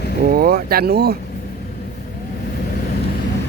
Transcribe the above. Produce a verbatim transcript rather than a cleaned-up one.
โอ้อาจารย์หนู